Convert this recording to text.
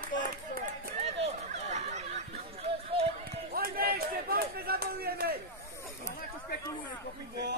Poďme ešte, poďme, zabojujeme!